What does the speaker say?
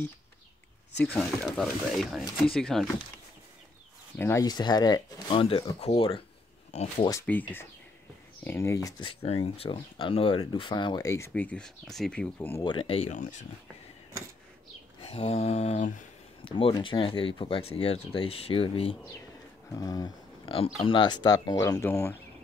T600. I thought it was an 800. T600. And I used to have that under a quarter on 4 speakers, and they used to scream. So I know how to do fine with 8 speakers. I see people put more than 8 on it. So. The motor and trans that we put back together today should be. I'm not stopping what I'm doing.